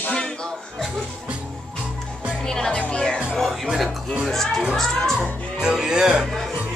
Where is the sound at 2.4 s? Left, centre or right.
Centre.